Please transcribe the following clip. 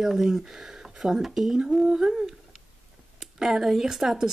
Afbeelding van een eenhoorn. En hier staat dus.